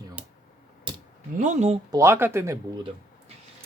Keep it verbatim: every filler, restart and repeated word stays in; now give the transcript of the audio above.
Ну-ну, плакати не будемо.